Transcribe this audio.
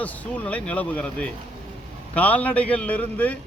சூழ்நிலை நிலவுகிறது. கால்நடைகளிலிருந்து.